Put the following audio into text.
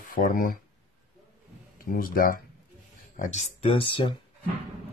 Fórmula que nos dá a distância.